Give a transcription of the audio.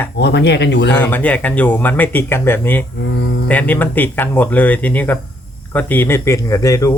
โอ้มันแยกกันอยู่เลย มันแยกกันอยู่มันไม่ติดกันแบบนี้ แต่อันนี้มันติดกันหมดเลย ทีนี้ก็ตีไม่เป็นก็ได้รู้